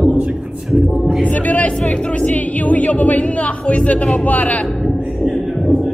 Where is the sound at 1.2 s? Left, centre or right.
Left.